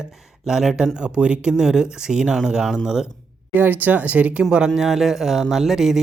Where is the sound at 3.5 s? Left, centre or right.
Right.